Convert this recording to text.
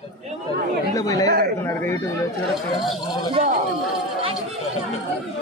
ఇంట్లో పోయి లైవ్ పెడుతున్నారు యూట్యూబ్లో చూడొచ్చు.